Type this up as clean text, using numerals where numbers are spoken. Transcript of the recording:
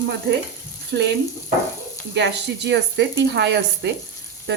मध्ये फ्लेम गॅसची जी असते ती हाय असते. तर.